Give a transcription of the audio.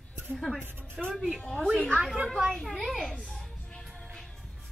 Wait, that would be awesome. Wait, I could buy this.